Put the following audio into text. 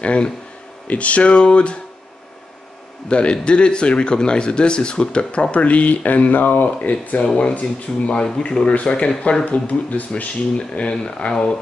And it showed that it did it, so it recognized that this is hooked up properly, and now it went into my bootloader, so I can quadruple boot this machine, and I'll